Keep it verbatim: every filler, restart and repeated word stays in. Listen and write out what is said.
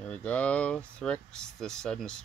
Here we go. Thrix, the Sudden